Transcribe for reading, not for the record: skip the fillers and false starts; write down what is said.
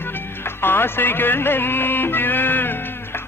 ஆசைகள் நெஞ்சில்.